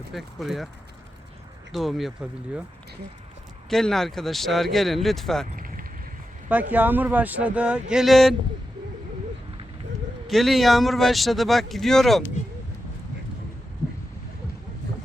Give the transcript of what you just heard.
Köpek buraya doğum yapabiliyor. Gelin arkadaşlar, gelin lütfen. Bak yağmur başladı. Gelin. Gelin, yağmur başladı. Bak gidiyorum.